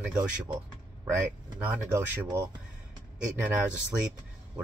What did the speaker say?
Non-negotiable, right? Non-negotiable. 8-9 hours of sleep.